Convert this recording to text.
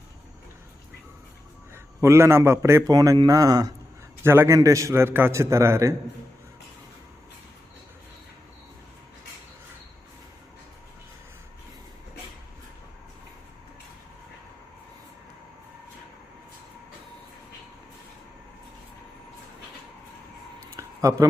உள்ளே நம்ம அப்படியே போனோங்கன்னா ஜலகண்டேஸ்வரர் காட்சி தராரு. அப்புறம்.